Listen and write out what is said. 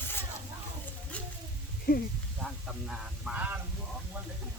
สร้างตำนานมา